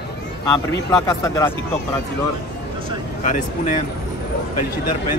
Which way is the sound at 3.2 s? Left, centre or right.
Left.